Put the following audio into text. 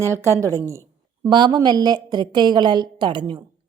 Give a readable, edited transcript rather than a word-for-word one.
എഴുന്നേൽക്കാൻ തുടങ്ങി. ബാബ മെല്ലെ തൃക്കൈകളാൽ തടഞ്ഞു.